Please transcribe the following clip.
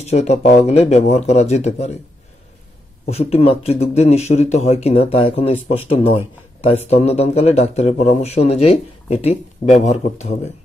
নিশ্চয়তা পাওয়া গেলে ব্যবহার করা যেতে পারে। ওষুধটি মাতৃদুগ্ধে নিঃসরিত হয় কিনা তা এখনও স্পষ্ট নয়, তাই স্তন্যদানকালে ডাক্তারের পরামর্শ অনুযায়ী এটি ব্যবহার করতে হবে।